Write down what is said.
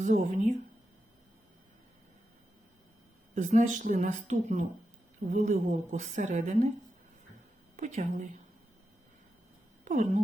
Зовні знайшли наступну, ввели голку зсередини, потягли, повернули.